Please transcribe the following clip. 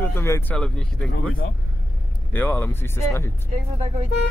To měli třeba levnější ten kurz. Jo, ale musíš se snažit. Jak jsou takový ti.